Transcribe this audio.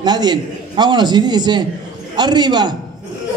Nadie. Vámonos y dice, arriba.